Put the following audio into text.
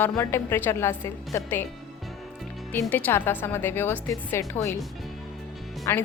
Normal टेम्परेचरला असेल तर ते 3 ते 4 तासामध्ये व्यवस्थित सेट होईल. आणि